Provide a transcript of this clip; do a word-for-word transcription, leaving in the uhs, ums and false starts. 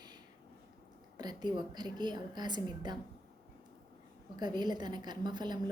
ప్రతి ఒక్కరికి అవకాశం ఇద్దాం. ఒకవేళ తన కర్మఫలంలో.